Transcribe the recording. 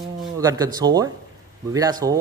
gần cần số ấy. Bởi vì đa số.